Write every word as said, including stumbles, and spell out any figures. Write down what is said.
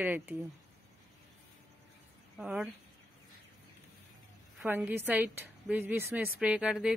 रहती हूँ। और फंगिसाइड बीच बीच में स्प्रे कर दे।